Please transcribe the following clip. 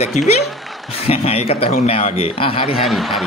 කිව්වේ? ඒකත් ඇහුන්නේ නෑ වගේ. ආ හරි හරි හරි.